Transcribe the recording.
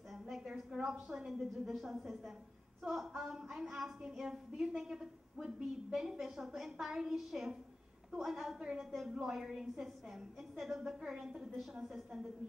Like there's corruption in the judicial system. So I'm asking if, do you think if it would be beneficial to entirely shift to an alternative lawyering system instead of the current traditional system that we